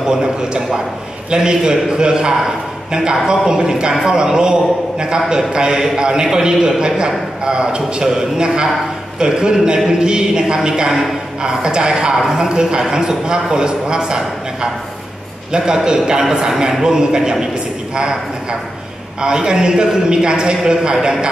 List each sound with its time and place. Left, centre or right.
0.0 s a man's voice: centre